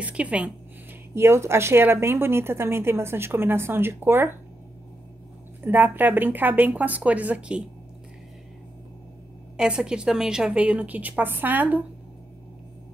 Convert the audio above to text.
Que vem. E eu achei ela bem bonita também, tem bastante combinação de cor. Dá pra brincar bem com as cores aqui. Essa aqui também já veio no kit passado.